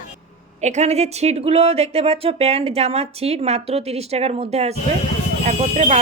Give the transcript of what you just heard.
এখানে যে ছিটগুলো দেখতে পাচ্ছ, প্যান্ট জামার ছিট মাত্র 30 টাকার মধ্যে আসবে একত্রে।